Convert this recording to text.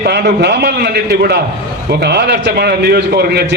తాండూరు గ్రామాలన్నింటినీ కూడా ఒక ఆదర్శమైన నియోజకవర్గంగా.